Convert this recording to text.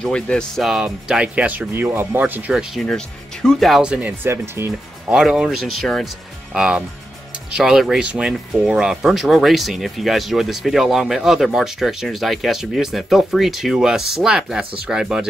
Enjoyed this diecast review of Martin Truex Jr.'s 2017 Auto Owners Insurance Charlotte race win for Furniture Row Racing. If you guys enjoyed this video along with my other Martin Truex Jr.'s diecast reviews, then feel free to slap that subscribe button.